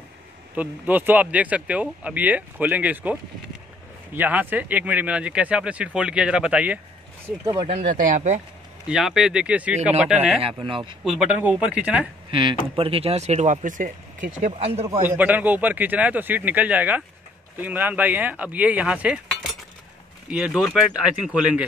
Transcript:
तो दोस्तों आप देख सकते हो, अब ये खोलेंगे इसको यहाँ से। एक मिनट इमरान जी, कैसे आपने सीट फोल्ड किया जरा बताइए। सीट का बटन रहता है यहाँ पे, यहाँ पे देखिए सीट का बटन है, यहाँ पे नॉब, उस बटन को ऊपर खींचना है। ऊपर खींचना है, सीट वापस से खींच के अंदर को आ जाता है। उस बटन को ऊपर खींचना है तो सीट निकल जाएगा। तो इमरान भाई हैं, अब ये यहाँ से ये door pad I think खोलेंगे।